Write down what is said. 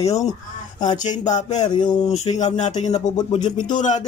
Yung chain buffer, yung swing arm natin yung napubudbud yung pintura.